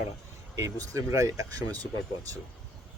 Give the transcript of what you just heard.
এই মুসলিমরাই একসময় super power ছিল।